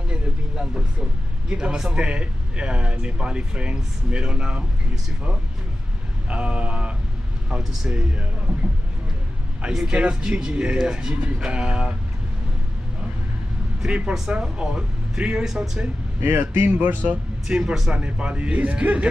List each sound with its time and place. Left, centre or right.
0.1 s vehicle: centre
1.5 s speech: centre
6.2 s speech: right
7.4 s speech: centre
7.9 s speech: right
9.6 s speech: centre
13.8 s speech: centre
16.2 s speech: right
17.5 s speech: right